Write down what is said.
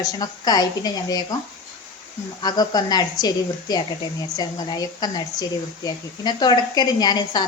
ഭക്ഷണമൊക്കെ ആയി. പിന്നെ ഞാൻ വേഗം അകൊക്കെ ഒന്ന് അടിച്ചേരി വൃത്തിയാക്കട്ടെ എന്ന് വിചാരിച്ചു. കൊലായൊക്കെ ഒന്ന് അടിച്ചേരി വൃത്തിയാക്കി. പിന്നെ തുടക്കൽ ഞാൻ.